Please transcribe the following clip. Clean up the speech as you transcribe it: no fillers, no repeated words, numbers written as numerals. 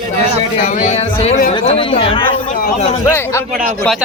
તમે યાર શેઠ. ભાઈ, 50.